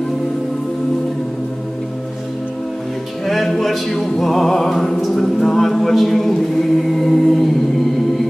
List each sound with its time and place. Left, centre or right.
3.3 s music: centre
7.1 s a capella: centre